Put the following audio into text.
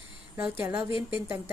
เราจะละเว้นเป็นต